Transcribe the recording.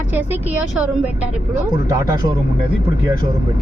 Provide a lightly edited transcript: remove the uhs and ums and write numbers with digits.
చేసి Kia showroom పెట్టారు ఇప్పుడు. అప్పుడు టాటా షోరూమ్ ఉండేది, ఇప్పుడు కియా షోరూమ్ పెట్టారు.